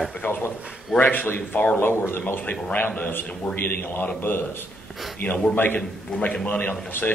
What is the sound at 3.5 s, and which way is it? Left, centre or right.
Speech, left.